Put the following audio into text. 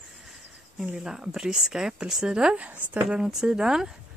Min lilla briska äppelcider ställer den åt sidan.